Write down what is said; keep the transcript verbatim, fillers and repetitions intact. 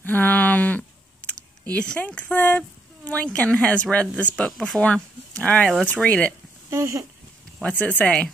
Um, you think that Lincoln has read this book before? All right, let's read it. What's it say?